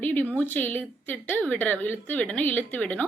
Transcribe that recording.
இப்படி மூச்சை இழுத்துட்டு இழுத்து விடணும், இழுத்து விடணும்.